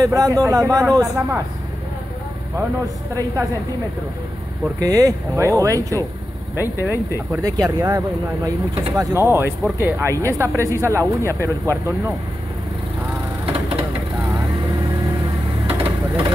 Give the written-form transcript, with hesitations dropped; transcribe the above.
Brandon, las manos. Más. Va unos 30 centímetros. ¿Por qué? O 20. 20, 20. Acuerde que arriba no hay mucho espacio. No, es porque ahí está precisa la uña, pero el cuartón no. Ah, pero no tanto. Acuerde que